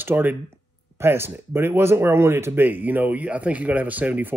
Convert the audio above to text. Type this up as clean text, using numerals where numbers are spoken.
Started passing it, but it wasn't where I wanted it to be. You know, I think you got to have a 74.